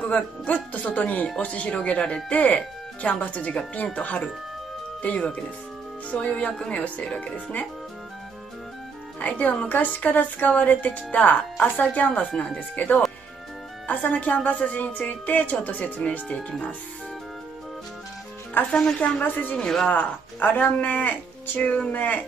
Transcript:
がぐっと外に押し広げられて、キャンバス地がピンと張るっていうわけです。そういう役目をしているわけですね。はい、では昔から使われてきた麻キャンバスなんですけど、麻のキャンバス地についてちょっと説明していきます。麻のキャンバス地には粗め、中め、